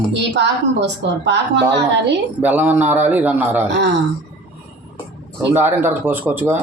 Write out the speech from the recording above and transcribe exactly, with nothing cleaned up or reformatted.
ఈ పాకం పోసుకోవాలి. పాకం అన్న ఆరాలి, బెల్లం అన్న ఆరాలి, ఇదన్న ఆరాలి. ఆ, రెండు ఆరిన తర్వాత పోసుకోవచ్చుగా.